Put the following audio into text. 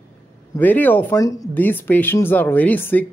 Very often these patients are very sick.